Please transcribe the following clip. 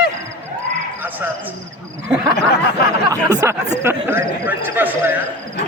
असाच. काय पंच बसलाय हा?